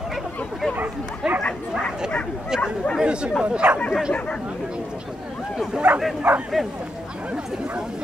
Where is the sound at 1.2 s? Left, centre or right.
Centre.